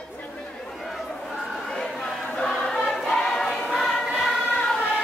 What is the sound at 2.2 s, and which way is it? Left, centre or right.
Choir, left.